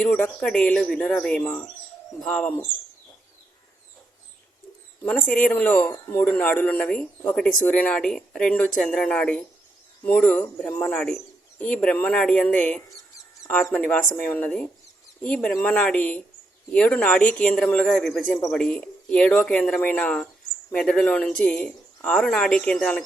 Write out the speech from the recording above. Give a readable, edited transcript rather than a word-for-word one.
వీరుడొక్కడేలు వినురవేమ. భావము: మన శరీరంలో 3 నాడులున్నవి. ఒకటి సూర్యనాడి, 2 చంద్రనాడి, 3 బ్రహ్మనాడి. ఈ బ్రహ్మనాడి అందే ఆత్మ నివాసమై ఉన్నది. ఈ బ్రహ్మనాడి 7 నాడీ కేంద్రములుగా విభజింపబడి 7వ కేంద్రమైన మెదడులో నుంచి 6 నాడీ కేంద్రాలను.